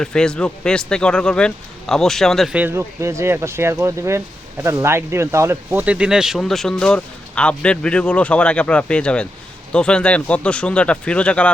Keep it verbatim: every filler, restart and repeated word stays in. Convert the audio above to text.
Facebook page থেকে order করবেন, অবশ্যই আমাদের ফেসবুক পেজে একটা শেয়ার করে দিবেন, একটা লাইক দিবেন, তাহলে প্রতিদিনের সুন্দর সুন্দর আপডেট ভিডিওগুলো সবার আগে আপনারা পেয়ে যাবেন। তো ফ্রেন্ডস, দেখেন কত সুন্দর একটা ফিরোজা কালার।